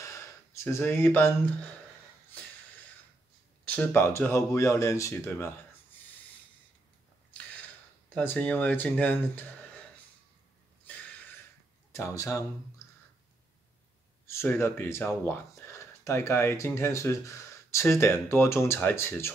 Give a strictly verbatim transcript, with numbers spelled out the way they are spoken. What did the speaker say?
其实一般吃饱之后不要练习，对吗？但是因为今天早上睡得比较晚，大概今天是七点多钟才起床。